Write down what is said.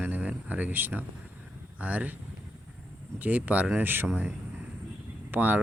নেবেন। হরে কৃষ্ণ। আর যেই পারণের সময়।